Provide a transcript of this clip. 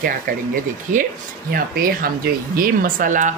क्या करेंगे देखिए, यहाँ पे हम जो ये मसाला।